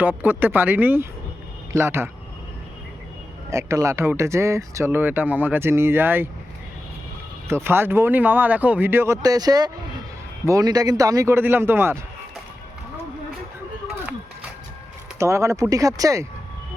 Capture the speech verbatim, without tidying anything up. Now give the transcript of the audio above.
Top করতে পারিনি। লাঠা, একটা লাঠা উঠেছে। চলো এটা মামার কাছে নিয়ে যাই। তো ফার্স্ট বৌনি মামা, দেখো ভিডিও করতে এসে বৌনিটা কিন্তু আমি করে দিলাম তোমার। তোমার ওখানে পুটি খাচ্ছে।